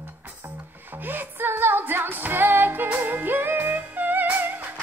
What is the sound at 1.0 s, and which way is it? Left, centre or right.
Music, right.